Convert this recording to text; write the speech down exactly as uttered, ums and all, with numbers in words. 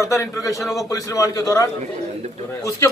Further interrogation होगा police remand के दौरान। उसके।